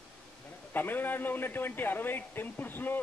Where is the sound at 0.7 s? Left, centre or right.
Left.